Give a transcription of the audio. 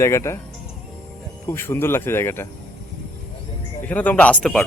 জায়গাটা খুব সুন্দর লাগছে জায়গাটা, এখানে তোমরা আসতে পারো।